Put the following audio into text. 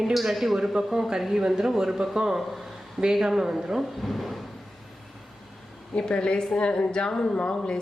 கிண்டி விடாட்டி ஒரு பக்கம் கருகி வந்துடும், ஒரு பக்கம் வேகாமல் வந்துடும். இப்போ லேசாக ஜாமுன் மாவு.